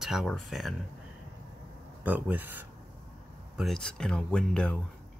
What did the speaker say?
Tower fan, but it's in a window.